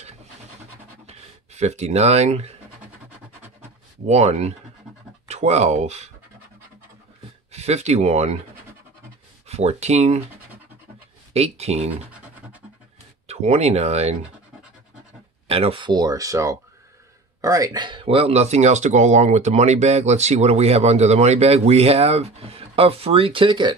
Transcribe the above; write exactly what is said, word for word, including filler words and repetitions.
fifty-nine, one, twelve, fifty-one, fourteen, eighteen, twenty-nine, and a four. So, all right. Well, nothing else to go along with the money bag. Let's see what do we have under the money bag. We have a free ticket.